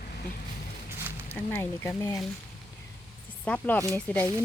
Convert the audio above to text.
นี่ ข้างในนี่ก็แม่น สับรอบนี้สิได้อยู่